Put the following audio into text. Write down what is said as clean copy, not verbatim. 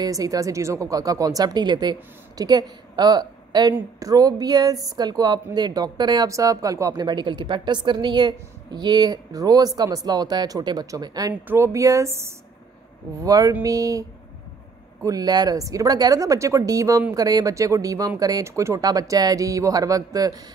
सही तरह से चीज़ों को का कॉन्सेप्ट नहीं लेते, ठीक है। एंट्रोबियस, कल को आपने डॉक्टर हैं आप सब, कल को आपने मेडिकल की प्रैक्टिस करनी है, ये रोज़ का मसला होता है छोटे बच्चों में। एंट्रोबियस वर्मीकुलरिस, ये तो बड़ा कह रहे थे ना बच्चे को डीवर्म करें, बच्चे को डीवर्म करें। कोई छोटा बच्चा है जी, वो हर वक्त